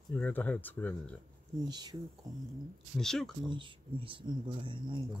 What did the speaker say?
意外と早く作れるんじゃん。 2週間。 2週間。 2週ぐらいないか。